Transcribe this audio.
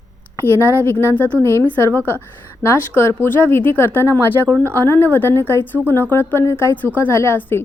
येणाऱ्या विघ्नांचा तू नेहमी सर्व नाश कर. पूजा विधी करताना माझ्याकडून अनन्यवधानाने काही चूक, नकळतपणे काही चुका झाल्या असतील.